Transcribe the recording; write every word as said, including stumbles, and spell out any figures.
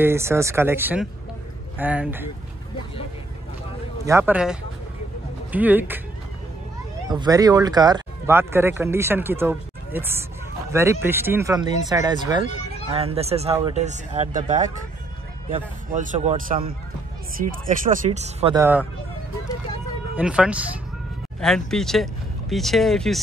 Sir's collection and यहाँ पर है Buick, a very old car. बात करें condition की तो it's very pristine from the inside as well, and this is how it is at the back. You have also got some seats, extra seats for the infants, and पीछे पीछे if you.